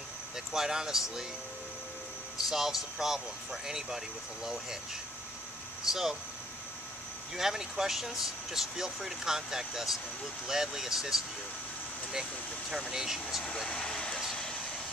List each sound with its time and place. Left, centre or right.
0.5 s speech: centre
2.3 s speech: centre
5.9 s speech: centre
7.3 s speech: centre
12.9 s speech: centre
13.7 s vehicle: centre